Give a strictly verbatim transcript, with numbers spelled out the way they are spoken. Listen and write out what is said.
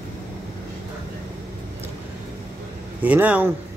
You know,